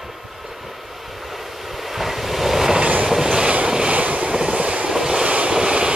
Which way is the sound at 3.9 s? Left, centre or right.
Right.